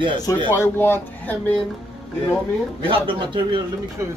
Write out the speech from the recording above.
So if I want hemming, you know what I mean? We have the material. Let me show you.